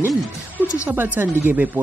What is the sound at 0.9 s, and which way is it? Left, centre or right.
Speech, right.